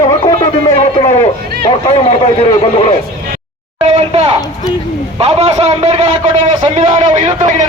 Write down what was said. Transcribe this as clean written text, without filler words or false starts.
ಒಕ್ಕೂಟದಿಂದ ಇವತ್ತು ನಾವು ಒತ್ತಾಯ ಮಾಡ್ತಾ ಇದ್ದೀರಿ ಬಂಧುಗಳೇ. ಅಂತ ಬಾಬಾ ಸಾಹೇಬ್ ಅಂಬೇಡ್ಕರ್ ಹಾಕೊಂಡಿರುವ ಸಂವಿಧಾನ ವಿರುದ್ಧವಾಗಿ.